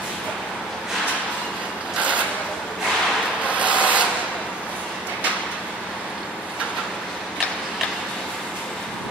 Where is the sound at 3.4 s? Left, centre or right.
Right.